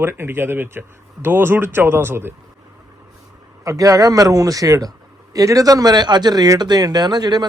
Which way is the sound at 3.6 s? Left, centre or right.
Right.